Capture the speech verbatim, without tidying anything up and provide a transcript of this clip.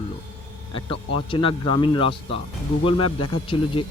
একটা অচেনা গ্রামীণ রাস্তা। গুগল ম্যাপ দেখাচ্ছিল যে।